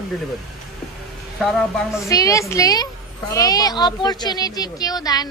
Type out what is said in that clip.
Delivery সারা বাংলাদেশে। Seriously, এই opportunity কেউ দেয়।